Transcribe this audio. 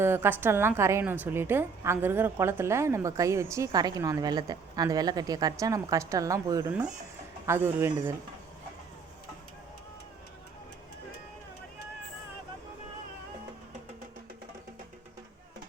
கஷ்டம்லாம் கரையணும்னு சொல்லிட்டு அங்கே இருக்கிற குளத்துல நம்ம கை வச்சு கரைக்கணும் அந்த வெல்லத்தை. அந்த வெல்லக்கட்டியை கரைச்சா நம்ம கஷ்டம்லாம் போயிடும்னு அது ஒரு வேண்டுதல்.